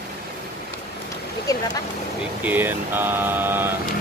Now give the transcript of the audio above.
Bikin berapa? Bikin.